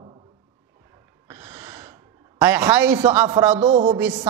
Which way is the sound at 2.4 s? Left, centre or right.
Centre.